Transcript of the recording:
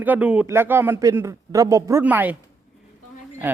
ก็ดูดแล้วก็มันเป็นระบบรุ่นใหม่ ต้องให้พี่